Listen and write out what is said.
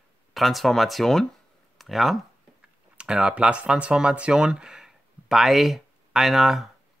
Transformation, ja, einer Laplace-Transformation bei einer